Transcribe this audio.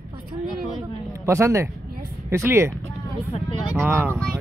पसंद है, इसलिए। हाँ।